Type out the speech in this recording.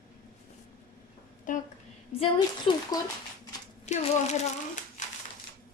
Так, взяли цукор кілограм.